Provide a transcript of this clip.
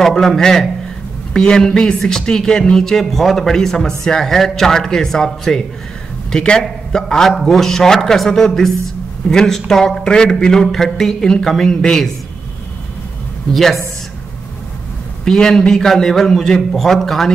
Problem है। PNB 60 के नीचे बहुत बड़ी समस्या है चार्ट के हिसाब से, ठीक है। तो आप गो शॉर्ट कर सकते हो। This will stock trade below 30 in coming days. Yes, PNB का लेवल मुझे बहुत कहानी।